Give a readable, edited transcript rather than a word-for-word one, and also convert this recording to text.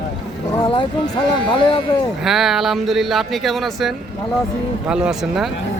ওয়ালাইকুম সালাম, ভালো আছে? হ্যাঁ আলহামদুলিল্লাহ, আপনি কেমন আছেন? ভালো আছি। ভালো আছেন না?